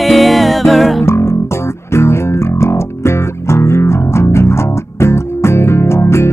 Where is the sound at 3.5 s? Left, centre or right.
Left.